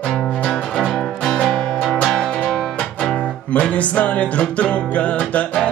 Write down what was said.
Мы не знали друг друга до.